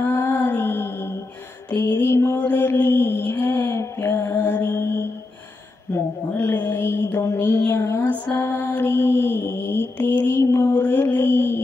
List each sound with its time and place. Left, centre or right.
0.0 s music: left
1.7 s mantra: left
6.3 s a sound: left
8.4 s mantra: left